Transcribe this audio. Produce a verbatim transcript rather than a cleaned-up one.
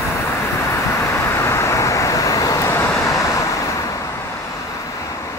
(no speech)